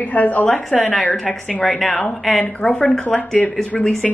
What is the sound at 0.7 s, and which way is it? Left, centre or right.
Speech, centre.